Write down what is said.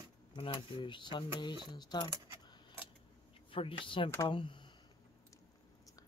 When I do Sundays and stuff. It's pretty simple.